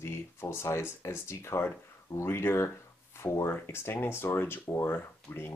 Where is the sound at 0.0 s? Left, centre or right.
Left.